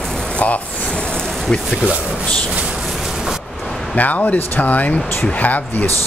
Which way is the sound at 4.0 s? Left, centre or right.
Left.